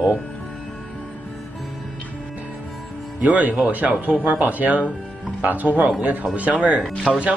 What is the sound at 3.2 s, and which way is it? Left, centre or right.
Speech, right.